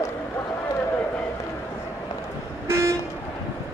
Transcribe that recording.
Успели дойти.